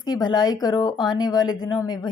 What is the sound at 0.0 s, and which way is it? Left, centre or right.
Speech, centre.